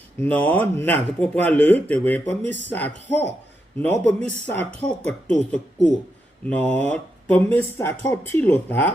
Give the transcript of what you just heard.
နာ်သပှၢ်ပှၢ်လၢ တဲဝဲ ပမ့ၢ်စးထီၣ် ပမ့ၢ်စးထီၣ်ကတိၤသကိး ပမ့ၢ်စးထီၣ်ထံၣ်လိာ်သး